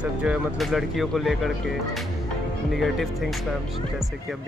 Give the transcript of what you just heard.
सब जो है मतलब लड़कियों को लेकर के negative things ma'am, जैसे कि अब।